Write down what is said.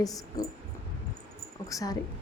ఒకసారి.